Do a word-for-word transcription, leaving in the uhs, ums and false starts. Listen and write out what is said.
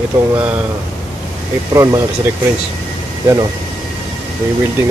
Itong uh, apron mga kasirik friends. Yan o. I-welding.